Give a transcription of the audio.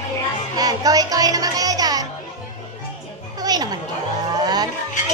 Ayan, kaway-kaway naman kayo dyan. Kaway naman dyan.